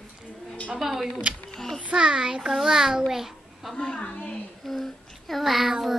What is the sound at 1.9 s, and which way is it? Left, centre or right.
A child's voice, right.